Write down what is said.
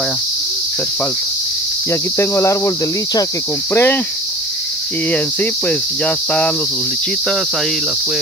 Vaya a hacer falta. Y aquí tengo el árbol de licha que compré. Y en sí pues ya está dando sus lichitas. Ahí las puede